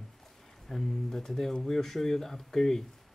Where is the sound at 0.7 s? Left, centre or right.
Centre.